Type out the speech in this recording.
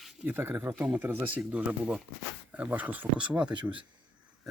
І так рефрактометр засік, дуже було важко сфокусувати чомусь.